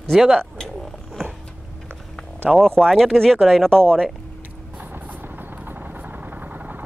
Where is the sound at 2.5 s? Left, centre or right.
Centre.